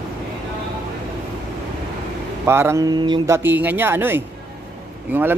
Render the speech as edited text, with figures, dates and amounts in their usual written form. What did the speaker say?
Parang yung datingan niya, ano eh. Yung alam